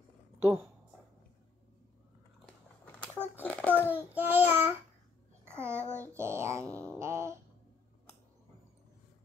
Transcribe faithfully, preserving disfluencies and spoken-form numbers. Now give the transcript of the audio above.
또. 토치코를 깨야 그리고 깨야는데.